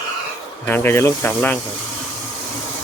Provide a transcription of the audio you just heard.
อาหารก็จะลงตามรางครับ